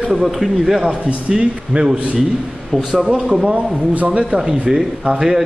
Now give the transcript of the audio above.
Votre univers artistique, mais aussi pour savoir comment vous en êtes arrivé à réaliser.